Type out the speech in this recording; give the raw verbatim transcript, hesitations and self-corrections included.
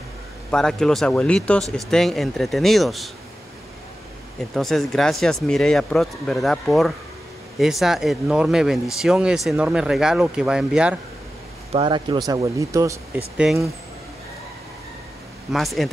Para que los abuelitos estén entretenidos. Entonces, gracias Mireya Prot, ¿verdad? Por esa enorme bendición, ese enorme regalo que va a enviar para que los abuelitos estén más entretenidos.